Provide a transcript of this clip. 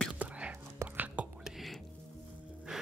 Più 3, attacco lì.